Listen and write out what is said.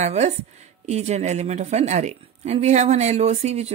Traverse each and element of an array. And we have an LOC which